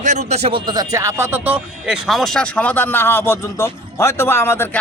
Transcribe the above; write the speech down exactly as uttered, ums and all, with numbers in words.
উদ্দেশ্যে বলতে চাচ্ছি, আপাতত এই সমস্যার সমাধান না হওয়া পর্যন্ত হয়তোবা আমাদেরকে।